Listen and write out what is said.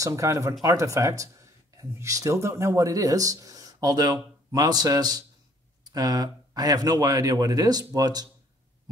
Some kind of an artifact, and we still don't know what it is. Although Miles says, I have no idea what it is, but